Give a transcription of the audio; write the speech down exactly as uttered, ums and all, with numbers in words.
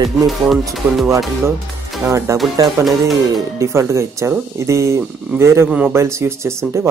Redmi phones కొన్ని వాటిల్లో double tap అనేది డిఫాల్ట్గా ఇచ్చారు. ఇది వేరే మొబైల్స్ యూస్ చేస్తుంటే.